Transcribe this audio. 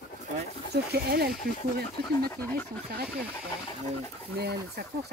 Ouais. Sauf qu'elle, elle peut courir toute une matinée sans s'arrêter, quoi. Ouais. Mais elle, ça court, ça.